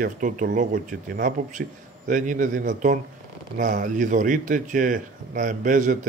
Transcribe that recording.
Αυτό το λόγο και την άποψη δεν είναι δυνατόν να λοιδορείται και να εμπέζεται.